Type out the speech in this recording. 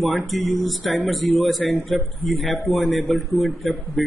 Want to use timer 0 as an interrupt, you have to enable two interrupt bits.